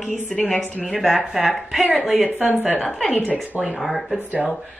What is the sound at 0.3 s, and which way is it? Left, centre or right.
Speech, centre.